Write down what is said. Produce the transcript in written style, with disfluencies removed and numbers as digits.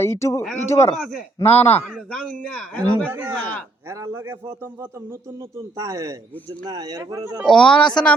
YouTuber না না। এরা লগে প্রথম প্রথম নতুন নতুন তাহে, বুঝছেন না? এরপরে অন আছে না।